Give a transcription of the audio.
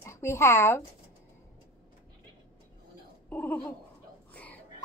We have